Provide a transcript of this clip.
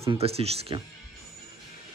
Фантастически.